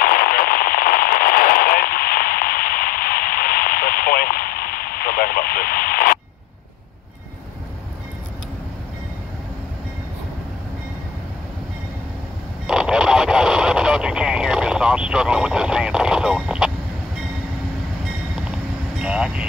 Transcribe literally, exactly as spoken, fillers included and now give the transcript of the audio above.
That's twenty. Go back about six. Hey, Malachi, just let me know if you can't hear me, so I'm struggling with this hand piece over. Uh, I can.